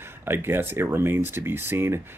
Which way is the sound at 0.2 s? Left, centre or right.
Right.